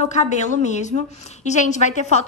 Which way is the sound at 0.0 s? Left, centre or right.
Left.